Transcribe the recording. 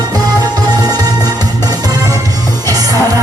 내 사랑.